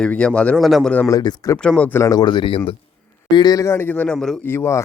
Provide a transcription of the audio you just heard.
സമീപിക്കാം. അതിനുള്ള നമ്പർ നമ്മൾ ഡിസ്ക്രിപ്ഷൻ ബോക്സിലാണ് കൊടുത്തിരിക്കുന്നത്. വീഡിയോയിൽ കാണിക്കുന്ന നമ്പർ ഈ വാഹനം.